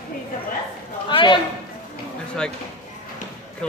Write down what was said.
I am. It's like.